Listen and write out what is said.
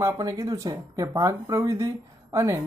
આપણને કીધું છે કે ભાગ પ્રવિધિ અને